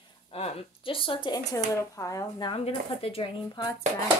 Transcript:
Just swept it into a little pile. Now I'm going to put the draining pots back.